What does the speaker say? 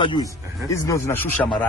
Juice. Hizi ndio zinashusha maradhi.